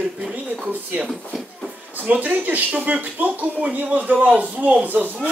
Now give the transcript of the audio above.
Терпеливы ко всем. Смотрите, чтобы кто кому не воздавал злом за зло.